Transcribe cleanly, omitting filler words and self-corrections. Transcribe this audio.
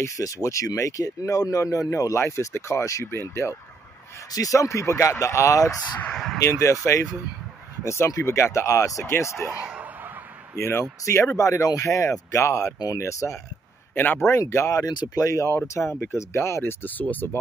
Life is what you make it. No, no, no, no. Life is the cards you've been dealt. See, some people got the odds in their favor, and some people got the odds against them. You know? See, everybody don't have God on their side. And I bring God into play all the time because God is the source of all.